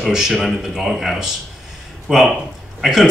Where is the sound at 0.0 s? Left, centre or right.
Centre.